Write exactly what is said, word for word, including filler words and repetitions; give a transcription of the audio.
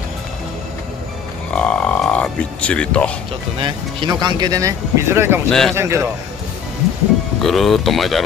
あー、びっちりと。ちょっとね、日の関係でね、見づらいかもしれませんけど、ね、ぐるーっと巻いてある。